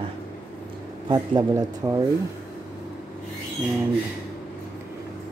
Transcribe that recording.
Path Laboratory and.